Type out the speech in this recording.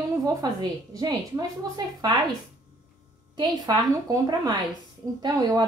Eu não vou fazer. Gente, mas se você faz, quem faz não compra mais. Então, eu